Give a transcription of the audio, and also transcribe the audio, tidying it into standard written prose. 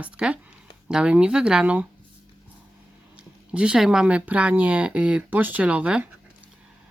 Dały mi wygraną. Dzisiaj mamy pranie pościelowe.